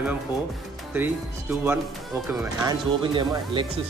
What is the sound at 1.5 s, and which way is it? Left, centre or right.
A man's voice, centre.